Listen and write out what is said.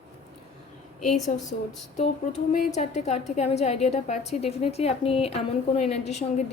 Ace of Swords. তো প্রথমে চারটে কার্ড থেকে আমি যে আইডিয়াটা পাচ্ছি, ডেফিনেটলি আপনি এমন কোনো এনার্জির সঙ্গে।